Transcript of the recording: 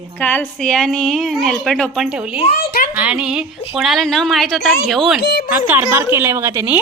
काल सियानी nail paint open ठेवली आणि कोणाला न माहित होता घेऊन हा कारभार केलाय बघा त्यांनी.